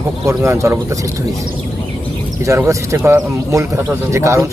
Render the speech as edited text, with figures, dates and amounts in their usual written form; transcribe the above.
ব্যাপক পরিমাণ জলাবদ্ধতা সৃষ্টি হয়েছে। এই জলাবদ্ধতা সৃষ্টি করার মূল যে কারণ।